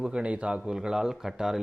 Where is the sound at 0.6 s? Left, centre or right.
Centre.